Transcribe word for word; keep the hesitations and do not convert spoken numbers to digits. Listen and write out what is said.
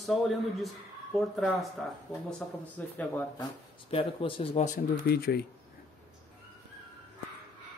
Só olhando o disco por trás, tá? Vou mostrar pra vocês aqui agora, tá? Espero que vocês gostem do vídeo aí.